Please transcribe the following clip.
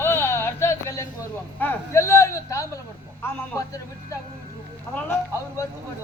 அரசாங்க கல்யாணத்துக்கு வருவாங்க. எல்லாருக்கும் தாம்பலம் கொடுப்போம். ஆமா. ஒருத்தரை விட்டுட்டா கூட விட்டுருவோம். அதனால அவர் வருத்தப்படுவார்.